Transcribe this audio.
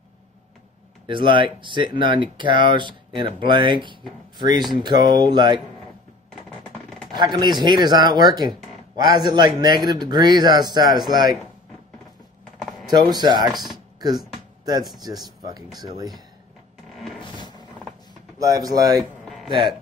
It's like sitting on your couch in a blanket, freezing cold, like, how come these heaters aren't working? Why is it like negative degrees outside? It's like toe socks, because that's just fucking silly. Life's like that.